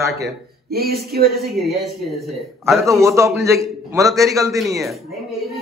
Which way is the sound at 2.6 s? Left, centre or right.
Centre.